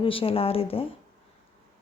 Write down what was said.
Whistle ಆರಿದೆ.